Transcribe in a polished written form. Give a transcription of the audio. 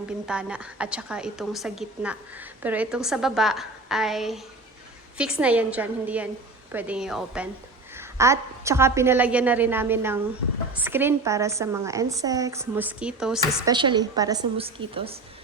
Bintana at saka itong sa gitna. Pero itong sa baba ay fix na yan dyan. Hindi yan pwedeng i-open. At saka pinalagyan na rin namin ng screen para sa mga insects, mosquitoes, especially para sa mosquitoes.